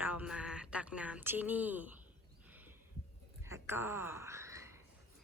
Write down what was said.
เรามาตักน้ำที่นี่ แล้วก็